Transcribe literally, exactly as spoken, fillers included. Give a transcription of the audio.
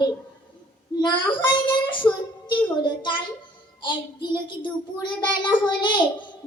না হয় যেন সত্যি হলো তাই। একদিনও কি দুপুর বেলা হলে।